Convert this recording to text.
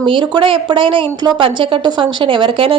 మీరు కూడా ఎప్పుడైనా ఇంట్లో పంచెకట్టు ఫంక్షన్ ఎవరికైనా